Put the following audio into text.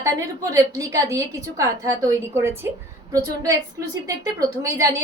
কাতানের উপর রেপ্লিকা দিয়ে কিছু কাঁথা তৈরি করেছি, প্রচন্ড এক্সক্লুসিভ দেখতে। প্রথমেই জানিয়ে